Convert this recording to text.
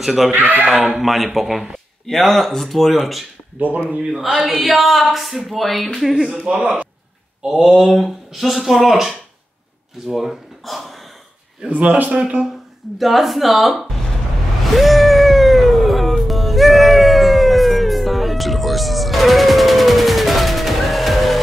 Će dobiti neki malo manji poklon. Jelena, zatvori oči. Dobro nije vidno. Ali jak se bojim. Jesi zatvorila oči? O, što se zatvorila oči? Izvoli. Znaš šta je to? Da, znam. To the voices.